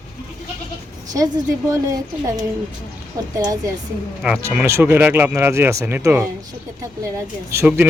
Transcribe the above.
সে যদি বলে তাহলে আমি করতে রাজি আছি। আচ্ছা, মানে সুখে রাখলে আপনি রাজি আছেন, এই তো? হ্যাঁ, সুখে থাকলে রাজি আছি। সুখ।